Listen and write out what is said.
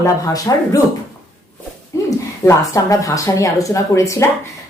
ভাষার রূপ। লাস্ট আমরা ভাষা নিয়ে আলোচনা করেছিলাম।